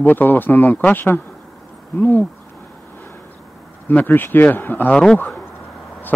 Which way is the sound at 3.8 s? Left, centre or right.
Left.